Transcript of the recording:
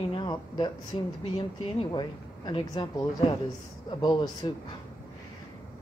Out that seemed to be empty anyway. An example of that is a bowl of soup.